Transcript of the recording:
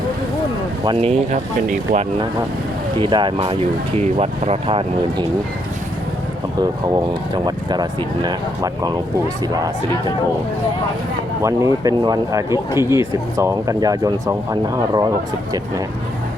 วันนี้ครับเป็นอีกวันนะครับที่ได้มาอยู่ที่วัดพระธาตุหมื่นหิน อำเภอเขาวงจังหวัดกาฬสินธุ์นะวัดของหลวงปู่ศิลาสิริจันโท วันนี้เป็นวันอาทิตย์ที่ 22 กันยายน 2567 นะฮะ